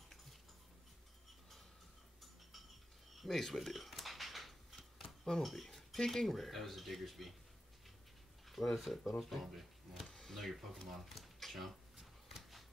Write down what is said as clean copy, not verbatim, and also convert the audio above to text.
Mace Windu. Bunnelby. Peeking rare. That was a Diggersby. What did I say? Bunnelby? Bunnelby. Well, know your Pokemon, chump.